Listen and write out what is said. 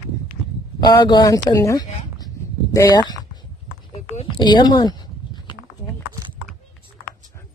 Oh, go on, Tanya. There. You good? Yeah, man. Okay.